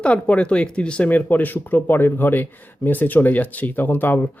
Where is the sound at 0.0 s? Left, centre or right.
Centre.